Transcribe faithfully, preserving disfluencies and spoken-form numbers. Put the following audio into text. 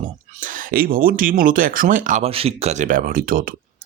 এই ভবনটি মূলত একসময় আবাসিক কাজে ব্যবহৃত হতো।